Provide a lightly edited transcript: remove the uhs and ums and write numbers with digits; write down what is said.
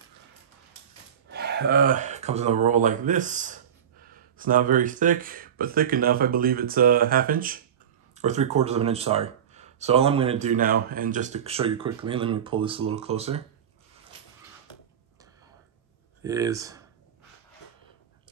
Comes in a roll like this. It's not very thick, but thick enough. I believe it's a half inch or 3/4 of an inch, sorry. So all I'm going to do now, and just to show you quickly, let me pull this a little closer, is